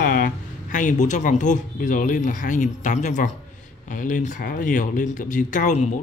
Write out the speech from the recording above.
Là 2400 vòng thôi, bây giờ lên là 2800 vòng. Đấy, lên khá là nhiều, lên thậm chí cao hơn mẫu.